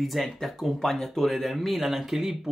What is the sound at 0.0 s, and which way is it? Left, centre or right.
Speech, centre.